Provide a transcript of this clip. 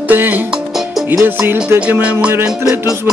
Y decirte que me muero entre tus brazos.